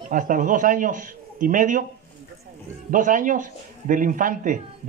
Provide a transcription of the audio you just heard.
Hasta los 2 años y medio, 2 años del infante.